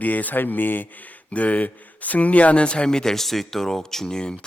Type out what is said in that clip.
우리의 삶이 늘 승리하는 삶이 될 수 있도록 주님.